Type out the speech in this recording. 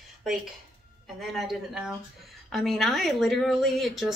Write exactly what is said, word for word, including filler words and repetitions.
Like, and then I didn't know. I mean, I literally just